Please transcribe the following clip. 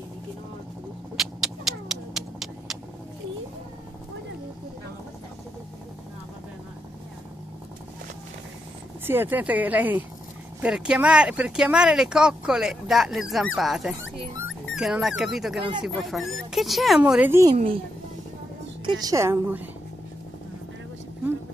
Sì, attenta che lei per chiamare le coccole dà le zampate. Sì. Che non ha capito che non si può fare. Che c'è, amore? Dimmi. Che c'è, amore?